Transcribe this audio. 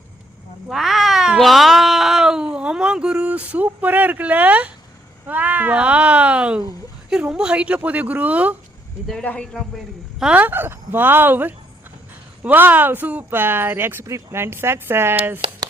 Wow, ஆமா குரு, சூப்பரா இருக்குல்ல? வாவ், ஏய், ரொம்ப ஹைட்ல போதே குரு. இதை விட ஹைட்லாம் போயிருக்கு. ஆ, wow, super, experiment success.